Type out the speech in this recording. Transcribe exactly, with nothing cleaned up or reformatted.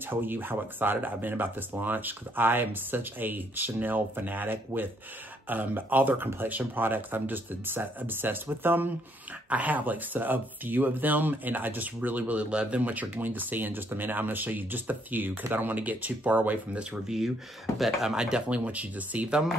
Tell you how excited I've been about this launch because I am such a Chanel fanatic with um, all their complexion products. I'm just obsessed with them. I have like a few of them and I just really, really love them, which you're going to see in just a minute. I'm gonna show you just a few because I don't want to get too far away from this review, but um, I definitely want you to see them.